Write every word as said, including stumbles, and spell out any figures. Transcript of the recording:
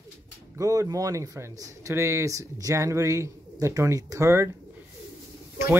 Good morning, friends. Today is January the twenty-third,